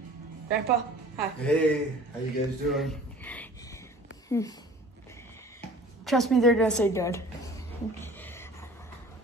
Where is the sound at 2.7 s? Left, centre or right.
Centre.